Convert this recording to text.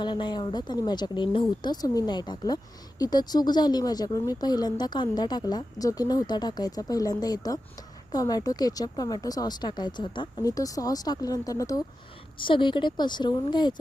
मला नाही आवडत आणि माझ्याकडे नव्हतं, सो मी नाही टाकलं. इथं चूक झाली माझ्याकडून, मी पहिल्यांदा कांदा टाकला जो की नव्हता टाकायचा. पहिल्यांदा इथं tomato ketchup, tomato sauce टाकायचा होता आणि तो सॉस टाकल्यानंतर ना तो सगळीकडे पसरवून घ्यायचा.